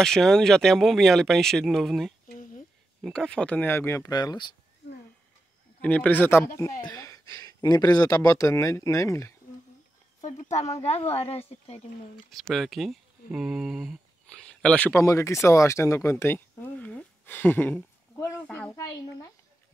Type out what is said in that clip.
Achando, já tem a bombinha ali pra encher de novo, né? Uhum. Nunca falta, né, a aguinha pra elas. Não. E nem precisa tá botando, né, Emília? Uhum. Foi botar manga agora, esse pé de manga. Esse pé aqui? Ela chupa a manga aqui só, acho, né? Não quando tem. Uhum. Quando fica caindo, né?